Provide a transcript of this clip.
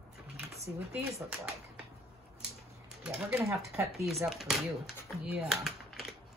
Let's see what these look like. Yeah, we're gonna have to cut these up for you. Yeah.